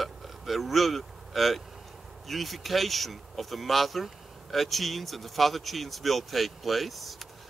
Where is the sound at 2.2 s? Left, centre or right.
Centre.